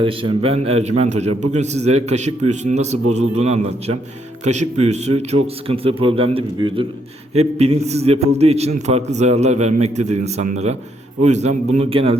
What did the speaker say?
Kardeşlerim, ben Ercüment Hoca. Bugün sizlere kaşık büyüsünün nasıl bozulduğunu anlatacağım. Kaşık büyüsü çok sıkıntılı, problemli bir büyüdür. Hep bilinçsiz yapıldığı için farklı zararlar vermektedir insanlara. O yüzden bunu genelde